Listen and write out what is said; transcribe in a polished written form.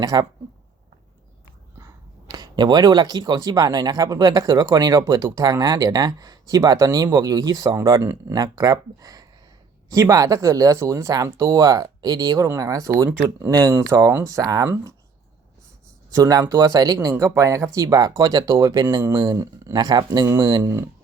นะครับ เดี๋ยวผมให้ดูหลักคิดของชิบะหน่อยนะครับเพื่อนๆถ้าเกิดว่ากรณีเราเปิดถูกทางนะ เดี๋ยวนะชิบะตอนนี้บวกอยู่22ดอลนะครับ ชิบะถ้าเกิดเหลือ0 3ตัว ADA ก็ลงหนักนะ0.123 0 3ตัวใส่เลข1เข้าไปนะครับชิบะก็จะโตไปเป็น10,000นะครับ10,000